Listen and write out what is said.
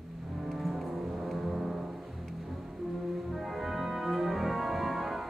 (no speech)